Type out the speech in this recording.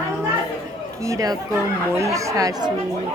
কীরকম মহিষাসুর।